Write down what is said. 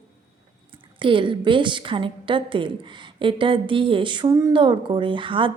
তেল, বেশ খানিকটা তেল। এটা দিয়ে সুন্দর করে হাত।